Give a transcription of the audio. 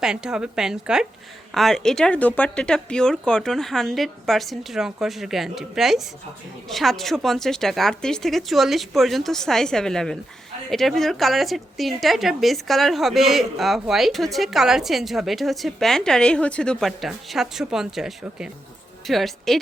প্যান্টটা হবে প্যান্ট কাট। আর এটার দোপাট্টাটা পিওর কটন, 100% রং কষের গ্যারান্টি। প্রাইস 750 টাকা। 38 থেকে 44 পর্যন্ত সাইজ অ্যাভেলেবেল। এটার ভিতর কালার আছে তিনটা। এটার বেস কালার হবে হোয়াইট, হচ্ছে কালার চেঞ্জ হবে। এটা হচ্ছে প্যান্ট আর এই হচ্ছে দোপাট্টা, 750। ওকে।